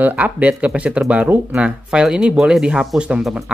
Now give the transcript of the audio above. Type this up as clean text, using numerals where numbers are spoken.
update ke versi terbaru, nah file ini boleh dihapus teman-teman.